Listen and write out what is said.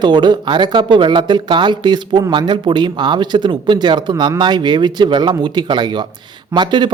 തോട് അരക്കപ്പ് വെള്ളത്തിൽ 1/4 ടീസ്പൂൺ മഞ്ഞൾപ്പൊടിയും ആവശ്യത്തിന് ഉപ്പും ചേർത്ത് നന്നായി വേവിച്ച് വെള്ളം ഊറ്റിക്കളയുക. മറ്റൊരു